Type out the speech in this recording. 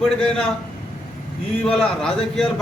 ఇప్పటికైనా ఇవాళ రాజకీయాలు.